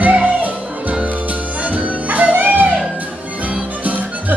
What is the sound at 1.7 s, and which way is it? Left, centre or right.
Music, right.